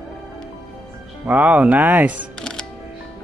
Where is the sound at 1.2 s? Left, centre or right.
Right.